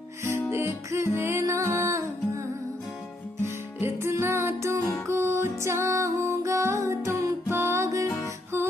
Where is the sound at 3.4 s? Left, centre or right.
Right.